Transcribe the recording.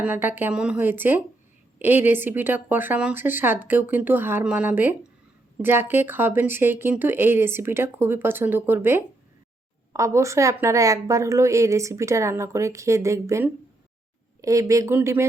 রান্নাটা কেমন হয়েছে। এই রেসিপিটা কষা মাংসের স্বাদকেও কিন্তু হার মানাবে। যাকে খাওয়াবেন সেই কিন্তু এই রেসিপিটা খুবই পছন্দ করবে। অবশ্যই আপনারা একবার হলেও এই রেসিপিটা রান্না করে খেয়ে দেখবেন। এই বেগুন ডিমের।